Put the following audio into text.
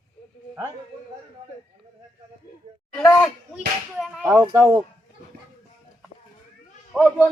হ্যাঁ? তাও তাও।